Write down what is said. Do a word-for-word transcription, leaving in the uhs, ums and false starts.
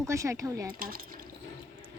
कशा ठेवल्या आता?